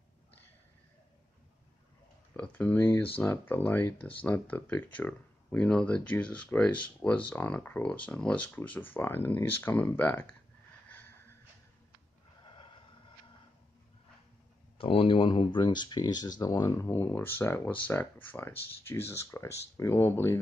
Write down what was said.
But for me, it's not the light, it's not the picture. We know that Jesus Christ was on a cross and was crucified, and he's coming back. The only one who brings peace is the one who was sacrificed, Jesus Christ. We all believe.